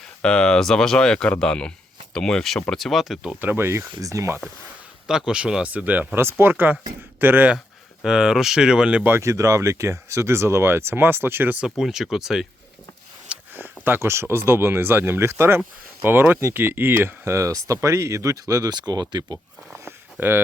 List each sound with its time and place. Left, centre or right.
0.2 s speech: centre
3.4 s speech: right
5.0 s speech: centre
5.7 s speech: right
8.0 s speech: centre
9.2 s speech: right
11.6 s speech: centre
13.5 s speech: right
20.1 s speech: right